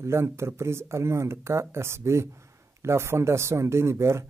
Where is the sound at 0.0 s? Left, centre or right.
Right.